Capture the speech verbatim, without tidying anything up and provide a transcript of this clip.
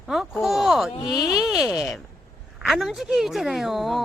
어, 코, 입. 안 움직이잖아요.